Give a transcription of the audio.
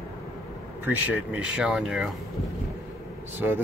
Appreciate me showing you. So